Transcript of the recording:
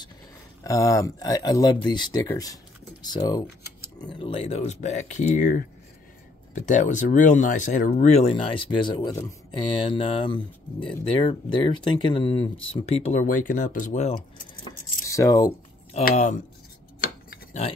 I love these stickers. So I'm going to lay those back here. But that was a real nice, I had a really nice visit with them. And they're thinking, and some people are waking up as well. So I